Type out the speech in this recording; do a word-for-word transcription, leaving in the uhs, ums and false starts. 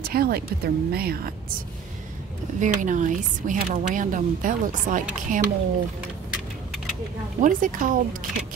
Metallic, but they're matte. Very nice. We have a random, that looks like camel, what is it called?